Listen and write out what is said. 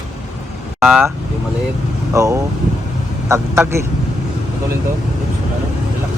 Ah, Yung maliit. Oo. Tagtag eh. Putulin to. Ano? Relax.